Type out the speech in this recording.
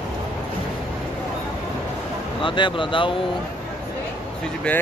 Dona Débora, dá um feedback.